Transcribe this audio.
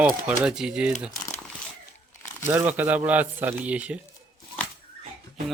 Offer રચી છે તો દર વખત આપણે આ જ ચાલીએ છીએ.